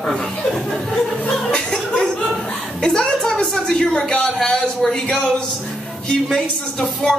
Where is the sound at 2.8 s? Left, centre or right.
Centre.